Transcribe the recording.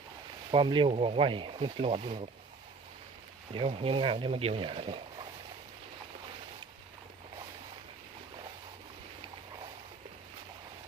ความเร็วว่องไวมันหลอดอยู่ครับ เดี๋ยวงามๆได้มาเกี่ยวหญ้าเลย